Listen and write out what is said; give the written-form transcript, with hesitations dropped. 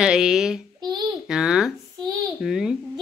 A. B. हाँ। C.